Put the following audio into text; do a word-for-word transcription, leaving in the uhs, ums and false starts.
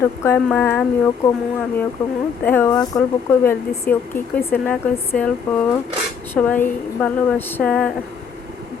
কয় মা আমিও কমু আমিও কমু, তাই ও অল্প কইবার দিছি, ও কি কইছে না কইছে অল্প সবাই ভালোবাসা।